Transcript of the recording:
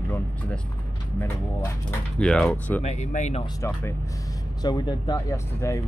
Run to this middle wall actually. Yeah, so it may not stop it. So we did that yesterday.